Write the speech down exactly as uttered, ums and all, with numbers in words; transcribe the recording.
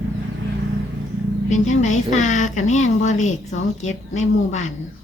เป็นจังไดซากันแห้งบ่เลขสองเจ็ดในหมู่บ้าน